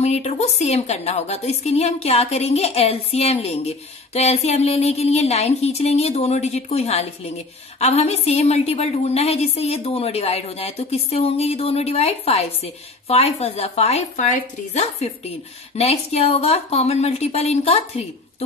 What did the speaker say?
Denominator को same करना होगा। तो इसके लिए हम क्या करेंगे, एलसीएम लेंगे। तो एलसीएम लेने के लिए लाइन खींच लेंगे, दोनों डिजिट को यहाँ लिख लेंगे। अब हमें सेम मल्टीपल ढूंढना है जिससे ये दोनों डिवाइड हो जाए। तो किससे होंगे ये दोनों डिवाइड, 5 से। 5 1 5, 5 3 15। नेक्स्ट क्या होगा, कॉमन मल्टीपल इनका 3। तो